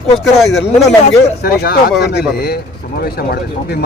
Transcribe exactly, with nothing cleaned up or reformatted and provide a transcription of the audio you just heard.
ಅದಕ್ಕೋಸ್ಕರ ಇದೆಲ್ಲ ನಮಗೆ ಸರ್, ಈಗ ಸ್ಪಷ್ಟ ವರದಿ ಬರಬೇಕು. ಹಾಸನಲ್ಲಿ ಸಮಾವೇಶ ಮಾಡಿದ್ರೆ ಸ್ವಾಭಿಮಾನ.